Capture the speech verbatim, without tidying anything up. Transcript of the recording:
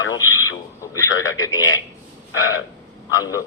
মানুষ বিষয়টাকে নিয়ে আহ, আন্দোলন।